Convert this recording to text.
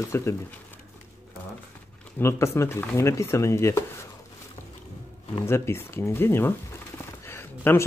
Це тобі. Так. Ну вот посмотри, тут не написано нигде. Записки нигде нема. Там же.